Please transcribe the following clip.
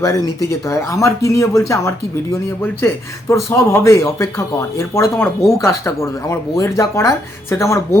বাইরে নিতে যেতে হয়। আমার কি নিয়ে বলছে, আমার কি ভিডিও নিয়ে বলছে, তোর সব হবে, অপেক্ষা কর। এরপরে তোমার বউ কাজটা করবে, আমার বউয়ের যা করার সেটা আমার বউ।